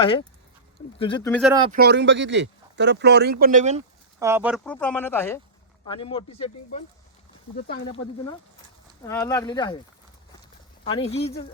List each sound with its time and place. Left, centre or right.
0.0 s speech: centre
1.3 s speech: centre
1.7 s speech: right
4.2 s speech: centre; by 6.8 s left
9.0 s speech: centre
10.8 s speech: left